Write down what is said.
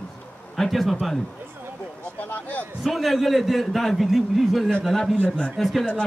A kiyès m ap pale? Si yon nèg rele David, li jwenn lèt la, l ap li lèt la. Èske lèt la.